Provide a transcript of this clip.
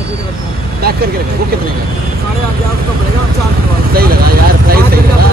Pack करके रखा है, वो कितने का? 8,500 का पड़ेगा, 4 फुट वाला। सही लगा यार, प्राइस सही लगा।